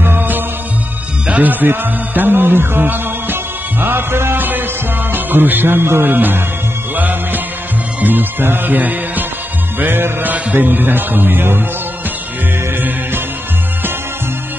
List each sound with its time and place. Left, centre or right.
0.0 s music: right
1.4 s mantra: right
3.8 s music: right
5.1 s mantra: right
6.1 s mantra: right
7.0 s music: right
9.8 s mantra: right
12.7 s music: right